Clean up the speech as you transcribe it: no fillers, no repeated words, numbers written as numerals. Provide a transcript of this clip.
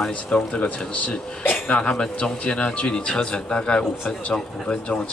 马里斯东这个城市。那他们中间呢，距离车程大概五分钟，5分钟的。